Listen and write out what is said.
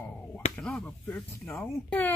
Can I have a fix now?